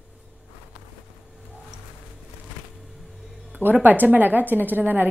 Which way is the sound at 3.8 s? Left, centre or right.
Right.